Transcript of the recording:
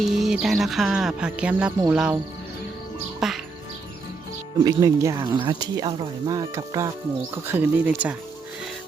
ได้แล้วค่ะผักแก้มลาบหมูเรา ไป อีกหนึ่งอย่างนะที่อร่อยมากกับลาบหมูก็คือนี่เลยจ้ะ